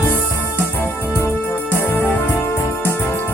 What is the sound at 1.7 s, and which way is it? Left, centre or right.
Music, left.